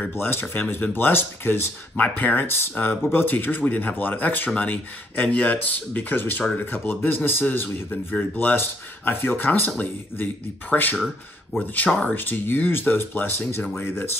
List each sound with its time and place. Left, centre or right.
0.1 s speech: left
2.0 s speech: left
2.4 s speech: left
11.9 s speech: left
12.2 s speech: left